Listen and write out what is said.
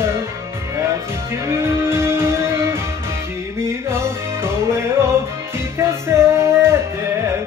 断ち切る。君の声を聞かせて。